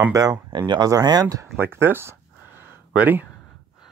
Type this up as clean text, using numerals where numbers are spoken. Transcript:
Dumbbell in your other hand, like this. Ready?